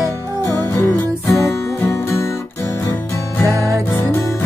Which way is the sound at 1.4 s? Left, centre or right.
Left.